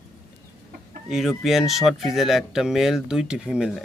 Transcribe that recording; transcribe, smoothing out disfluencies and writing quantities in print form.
European short frizzle একটা mail, দুইটি female.